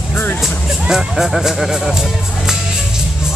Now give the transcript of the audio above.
Encouragement.